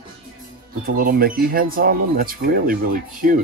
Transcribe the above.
With the little Mickey heads on them. That's really, really cute.